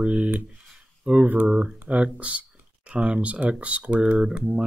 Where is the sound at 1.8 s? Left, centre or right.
Right.